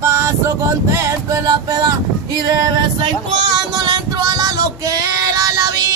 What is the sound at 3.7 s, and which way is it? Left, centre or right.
Male singing, right.